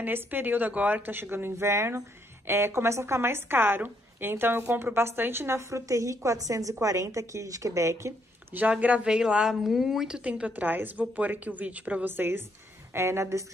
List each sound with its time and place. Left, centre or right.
0.0 s a woman's voice: right
1.6 s a woman's voice: right
8.5 s speech: right
9.0 s a woman's voice: centre
10.2 s speech: right
10.5 s a woman's voice: right
12.1 s speech: right
12.9 s speech: right